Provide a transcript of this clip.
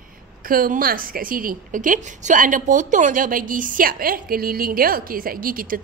Kemas kat sini. Okey. So anda potong je bagi siap keliling dia. Okey, sekejap lagi kita